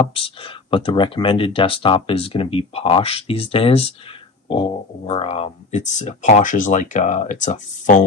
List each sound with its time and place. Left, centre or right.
0.0 s speech: left